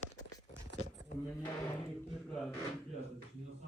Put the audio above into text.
У меня у них такая трансляция. На.